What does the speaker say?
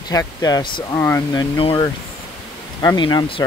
Protect us on the north, I mean, I'm sorry.